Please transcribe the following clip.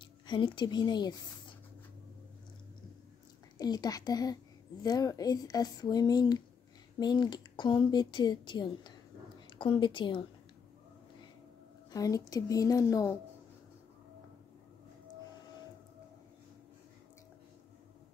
هنكتب هنا yes. اللي تحتها there is a swimming competition. هنكتب هنا no.